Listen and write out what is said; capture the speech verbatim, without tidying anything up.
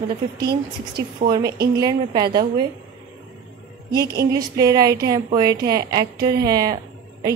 मतलब fifteen sixty four में England में पैदा हुए। ये एक English play right हैं, पोएट हैं, एक्टर हैं।